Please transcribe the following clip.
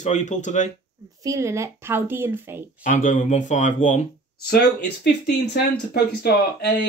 You pulled today? I'm feeling it. Paldean Fates. I'm going with 151. So it's 15-10 to Pokestar A.